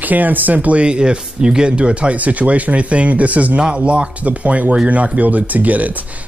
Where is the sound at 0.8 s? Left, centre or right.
Right.